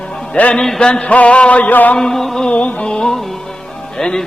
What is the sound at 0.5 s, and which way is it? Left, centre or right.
Music, centre.